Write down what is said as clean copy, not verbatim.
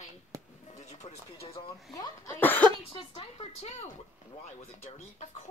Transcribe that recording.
Did you put his PJs on? Yep, I even changed his diaper too. Why? Was it dirty? Of course.